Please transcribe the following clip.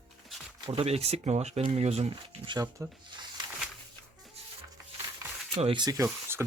Burada bir eksik mi var? Benim mi gözüm şey yaptı? Yok, eksik yok. Sıkıntı.